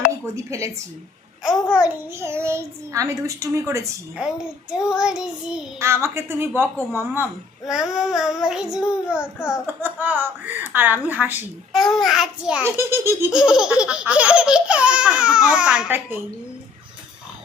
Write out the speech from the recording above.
আমি গদি ফেলেছি। আমি গড়ি ফেলেছি। আমি দুষ্টুমি করেছি। আমি দুষ্টুমি করেছি। আমাকে তুমি বকো মাম্মাম। মামা, মামাকে তুমি বকো। আর আমি হাসি। আমি হাসি। আমার কানটা খেয়ে নি।